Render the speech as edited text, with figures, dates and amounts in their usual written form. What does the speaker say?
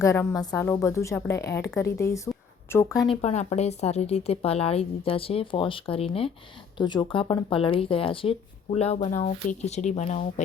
ગરમ મસાલો બધું જ આપણે એડ કરી દઈશું. ચોખાને પણ આપણે સારી રીતે પલાળી દીધા છે વોશ કરીને, તો ચોખા પણ પલળી ગયા છે. પુલાવ બનાવો કે ખીચડી બનાવો.